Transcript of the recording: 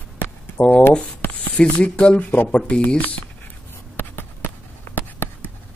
of physical properties.